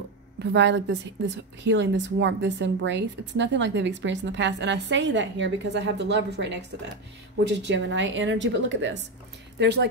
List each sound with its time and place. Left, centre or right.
0.4 s a woman's voice: right